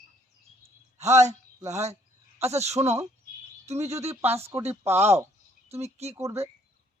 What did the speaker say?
High. বলে, high. আচ্ছা শোনো, তুমি যদি 5 কোটি পাও তুমি কি করবে?